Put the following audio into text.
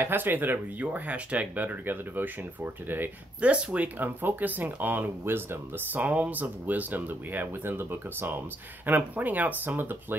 Pastor Nathan with your hashtag Better Together devotion for today. This week, I'm focusing on wisdom, the Psalms of Wisdom that we have within the book of Psalms. And I'm pointing out some of the places.